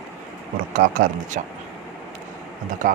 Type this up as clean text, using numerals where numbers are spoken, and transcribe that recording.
ஒரு காக்கா இருந்துச்சாம். அந்த காக்கா.